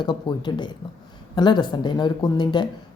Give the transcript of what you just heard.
ഒക്കെ പോയിട്ടുണ്ടായിരുന്നു. നല്ല രസമുണ്ടായിരുന്നു. ഒരു കുന്നിന്റെ.